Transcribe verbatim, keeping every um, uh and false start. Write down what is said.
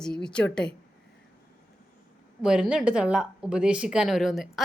ജീവിച്ചോട്ടെ. വരുന്നുണ്ട് തള്ള ഉപദേശിക്കാൻ ഓരോന്ന്.